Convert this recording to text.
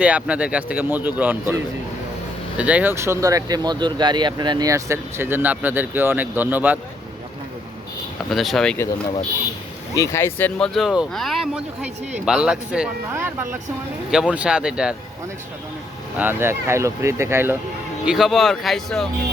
আপনাদের কাছ থেকে মজু গ্রহণ করবে। তো যাই হোক, সুন্দর একটি মজুর গাড়ি আপনারা নিয়ে আসছেন, সেজন্য আপনাদেরকে অনেক ধন্যবাদ। আপনাদের সবাইকে ধন্যবাদ। কি খাইছেন মজু? হ্যাঁ, মজু খাইছি। ভাল লাগছে? হ্যাঁ, ভাল লাগছে মানে। কেমন স্বাদ এটার? অনেক স্বাদ, অনেক। আচ্ছা, খাইলো, ফ্রিতে খাইলো। কি খবর, খাইছো?